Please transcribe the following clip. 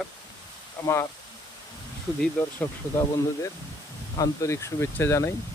আমার সুধী দর্শক শ্রোতা বন্ধুদের আন্তরিক শুভেচ্ছা জানাই।